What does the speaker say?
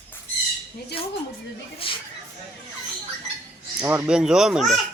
નીચે હું કેમ મૂકી દીધું દીકરા? અમાર બેન જોવા માંડ્યા.